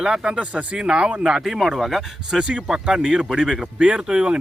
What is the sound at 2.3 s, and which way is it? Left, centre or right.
Speech, right.